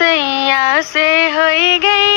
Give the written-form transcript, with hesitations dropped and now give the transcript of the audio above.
सैया से होई गई।